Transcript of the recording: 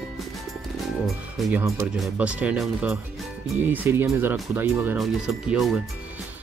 और यहाँ पर जो है बस स्टैंड है उनका। ये इस एरिया में ज़रा खुदाई वगैरह और ये सब किया हुआ है।